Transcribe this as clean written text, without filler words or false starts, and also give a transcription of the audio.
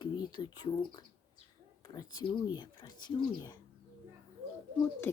Квіточок. Працює, працює. От.